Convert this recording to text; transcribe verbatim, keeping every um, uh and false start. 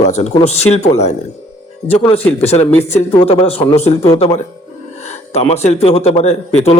আছেন কোনো শিল্প লাইনে, যে কোনো শিল্পে, সেটা মৃৎশিল্পী হতে পারে, স্বর্ণশিল্পী হতে পারে, তামা শিল্পী হতে পারে, পেতল।